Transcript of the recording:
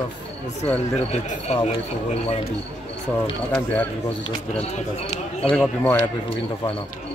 We're still a little bit far away from where we want to be. So I can't be happy because we just beat Tigers. I think I'll be more happy if we win the final.